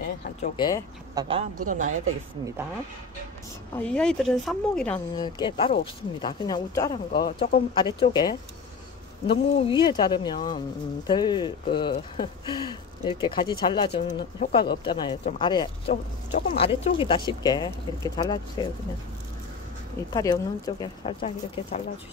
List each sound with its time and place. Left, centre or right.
0.0 s a sound: left
0.6 s speech: centre
1.1 s speech: centre
3.7 s speech: centre
20.1 s speech: centre